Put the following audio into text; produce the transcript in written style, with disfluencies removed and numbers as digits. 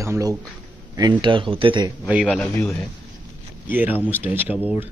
हम लोग एंटर होते थे वही वाला व्यू है। ये रहा मुस्टैच का बोर्ड।